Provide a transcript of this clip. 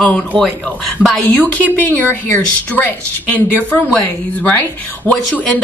Own oil. By you keeping your hair stretched in different ways, right? What you end